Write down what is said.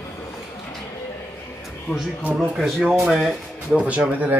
Così con l'occasione lo facciamo vedere.